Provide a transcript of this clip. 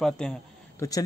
पाते हैं। तो चलिए।